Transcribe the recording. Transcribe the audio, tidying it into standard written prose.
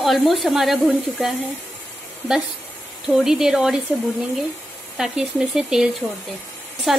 Almost हमारा भुन चुका है, बस थोड़ी देर और इसे भूनेंगे ताकि इसमें से तेल छोड़ दे। मसाला।